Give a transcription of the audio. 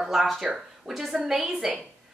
Last year, which is amazing.